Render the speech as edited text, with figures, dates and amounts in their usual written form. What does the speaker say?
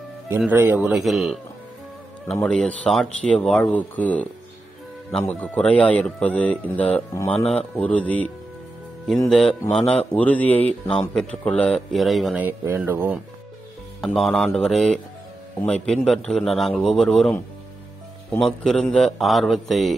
இன்றைய உலகில் நம்முடைய சாட்சிய வாழ்வுக்கு நமக்கு குறையாயிருப்பது இந்த மன உறுதி. இந்த மன உறுதியை நாம் பெற்றுக்கொள்ள இறைவனை வேண்டுவோம். அன்பான ஆண்டவரே, உம்மை பின்பற்றுகின்ற நாங்கள் ஒவ்வொருவரும் உமக்கிருந்த ஆர்வத்தை